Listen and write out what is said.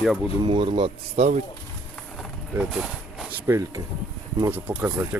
Я буду мауерлат ставити. Этот, шпильки. Можу показати.